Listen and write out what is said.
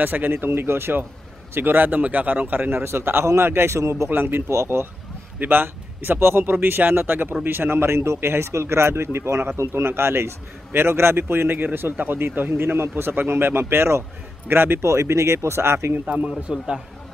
Sa ganitong negosyo, sigurado magkakaroon ka rin ng resulta. Ako nga guys, sumubok lang din po ako, 'di ba? Isa po akong probinsyano, taga-probinsya ng Marinduque, high school graduate, hindi po ako nakatuntong ng college. Pero grabe po yung naging resulta ko dito, hindi naman po sa pagmamayabang, pero grabe po, ibinigay po sa akin yung tamang resulta.